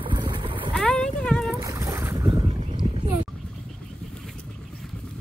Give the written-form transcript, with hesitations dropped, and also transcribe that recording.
Ê, lấy cái thao lên.